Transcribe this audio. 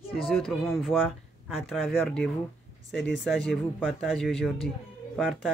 Les autres vont voir à travers de vous. C'est de ça que je vous partage aujourd'hui. Partage.